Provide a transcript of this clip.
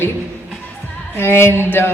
And.